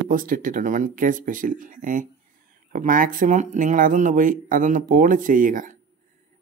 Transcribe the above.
Post ഇട്ടിട്ടുണ്ട് 1K special. അപ്പോൾ maximum നിങ്ങളതൊന്ന് പോയി അതൊന്ന് പോൾ ചെയ്യുക.